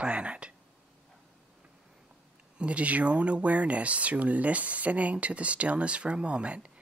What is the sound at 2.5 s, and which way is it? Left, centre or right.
Speech, right.